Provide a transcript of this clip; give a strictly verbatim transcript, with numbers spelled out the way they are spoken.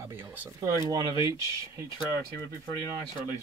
That'd be awesome. Throwing one of each, each rarity would be pretty nice, or at least.